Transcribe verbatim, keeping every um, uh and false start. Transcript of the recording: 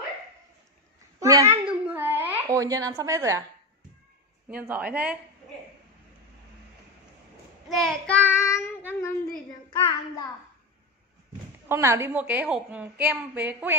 Con ăn dùng hết. Ôi, Nhân ăn sắp hết rồi à? Nhân giỏi thế. Để con, con làm gì được con rồi. Hôm nào đi mua cái hộp kem với que.